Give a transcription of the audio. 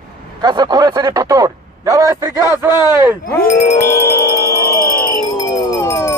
Ca să curețe de putori. Ia mai strigați, băi!